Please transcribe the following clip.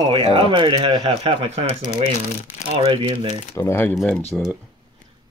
Oh yeah, I'm ready to have half my climax in my waiting room already in there. Don't know how you manage that.